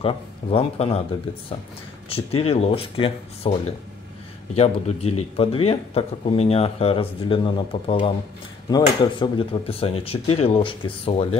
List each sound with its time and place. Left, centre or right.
0.0 s speech: left
2.0 s speech: left
4.6 s speech: left